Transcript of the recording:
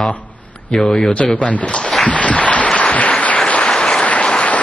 好，有这个灌顶。